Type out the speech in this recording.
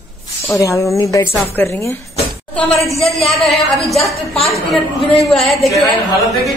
और यहाँ पे मम्मी बेड साफ कर रही हैं। तो हमारे जीजा जी आ गए हैं, अभी जस्ट 5 मिनट भी नहीं हुआ है। देखिए।